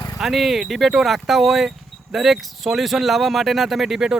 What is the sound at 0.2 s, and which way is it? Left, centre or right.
Speech, centre.